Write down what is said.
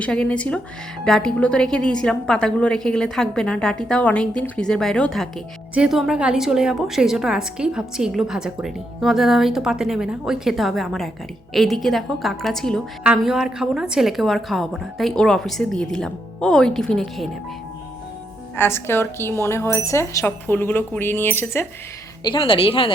শাক এনেছিল, ডাঁটিগুলো তো রেখে দিয়েছিলাম, পাতাগুলো রেখে গেলে থাকবে না, ডাঁটিটাও অনেক দিন ফ্রিজের বাইরেও থাকে। যেহেতু আমরা কালই চলে যাবো সেই জন্য আজকেই ভাবছি এগুলো ভাজা করে নিই। তোমাদের দাদাভাই তো পাতে নেবে না, ওই খেতে হবে আমার একারই। এইদিকে দেখো কাঁকড়া ছিল, আমিও আর খাবো না, ছেলেকেও আর খাওয়াবো না, তাই ওর অফিসে দিয়ে দিলাম, ও ওই টিফিনে খেয়ে নেবে। আজকে ওর কি মনে হয়েছে, সব ফুলগুলো কুড়িয়ে নিয়ে এসেছে। এখানে দাঁড়িয়ে, এখানে।